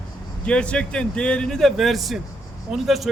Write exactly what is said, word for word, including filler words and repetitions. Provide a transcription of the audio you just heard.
Gerçekten değerini de versin. Onu da söyleyeyim.